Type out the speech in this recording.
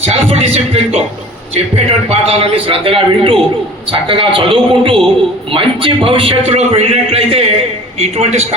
Self డిసిప్లిన్తో చెప్పేటువంటి పాఠాలని శ్రద్ధగా వింటూ చక్కగా చదువుకుంటూ మంచి భవిష్యత్తులోకి వెళ్ళినట్లయితే ఇటువంటి.